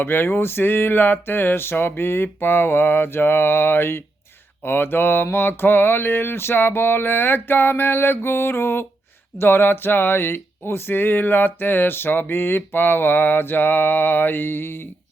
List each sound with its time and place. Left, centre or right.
0.0 s speech: left